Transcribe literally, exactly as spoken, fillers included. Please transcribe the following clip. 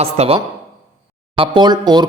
വാസ്തവം. അപ്പോൾ.